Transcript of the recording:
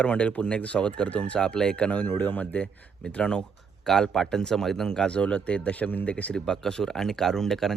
मंडळी, पुन्हा एकदा स्वागत करतो तुमचं आपल्या एका नवीन व्हिडिओमध्ये. मित्रांनो, काल पाटणचं मैदान गाजवलं ते दशम हिंद केसरी बकासूर आणि कारुंडेकरांच्या.